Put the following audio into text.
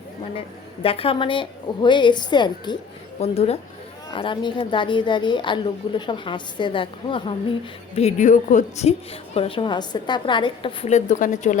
মানে দেখা মানে হয়ে এসছে আর কি বন্ধুরা। আর আমি এখানে দাঁড়িয়ে দাঁড়িয়ে, আর লোকগুলো সব হাসছে, দেখো আমি ভিডিও করছি, ওরা সব হাসছে। তারপর আরেকটা ফুলের দোকানে চলে।